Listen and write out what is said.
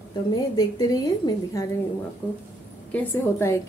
तो मैं देखते रहिए, मैं दिखा रही हूँ आपको कैसे होता है।